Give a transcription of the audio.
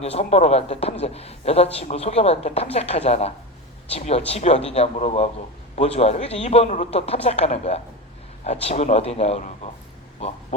선 보러 갈 때 탐색, 여자친구 소개받을 때 탐색하잖아. 집이 어디냐 물어보고 뭐 좋아해. 이제 2번으로 또 탐색하는 거야. 아, 집은 어디냐 그러고 뭐.